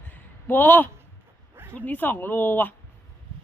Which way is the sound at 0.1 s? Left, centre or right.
Left.